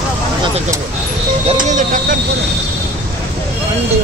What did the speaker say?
జరిగింది టక్కని.